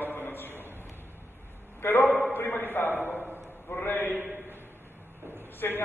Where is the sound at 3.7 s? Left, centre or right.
Left.